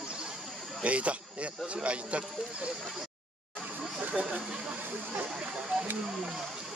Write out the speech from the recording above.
អេតោះទៀតជួយទឹក។